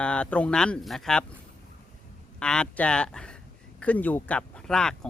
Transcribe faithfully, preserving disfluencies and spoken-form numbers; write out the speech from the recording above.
ตรงนั้นนะครับ อาจจะ ขึ้นอยู่กับรากของ